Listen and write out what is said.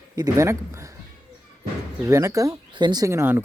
ఇది వెనక ఫెన్సింగ్ను.